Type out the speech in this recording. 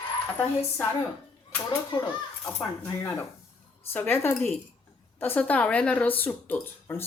आता हे सारं थोडं थोडं आपण घालणार आहोत. सगळ्यात आधी तसं तर आवळ्याला रस सुटतोच, पण.